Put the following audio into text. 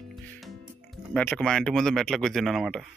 మెట్లకు మా ఇంటి ముందు మెట్లకు గుద్దిండు అనమాట.